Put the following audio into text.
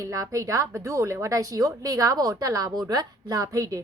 လာဖိတ်တာဘသူ့ကိုလဲဝတရှိကိုလှေကားပေါ်တက်လာဖို့အတွက်လာဖိတ်တယ်။